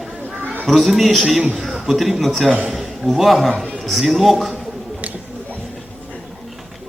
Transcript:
Розуміють, що їм потрібна ця увага, дзвінок.